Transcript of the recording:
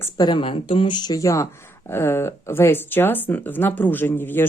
Експеримент, тому що я весь час в напруженні в'яжу.